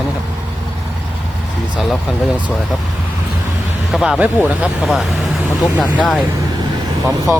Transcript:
นี่ครับ สีสันแล้วคันก็ยังสวยครับ กระบะไม่ผุนะครับ กระบะบรรทุกหนักได้ พร้อมข้อ